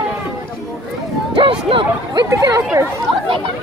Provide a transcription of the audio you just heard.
Josh, look. Wait to get off first.